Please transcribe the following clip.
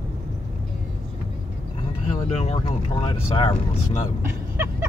What the hell are they doing working on a tornado siren with snow?